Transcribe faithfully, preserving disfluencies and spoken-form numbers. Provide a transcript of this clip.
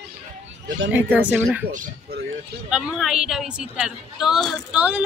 Esta cebra. Vamos a ir a visitar todo, todo.